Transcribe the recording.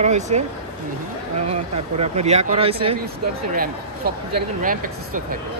করা হয়েছে, তারপরে আপনার ইয়া করা হয়েছে। র্যাম্প, সব জায়গায় যেন র্যাম্প অ্যাক্সেসটা থাকে।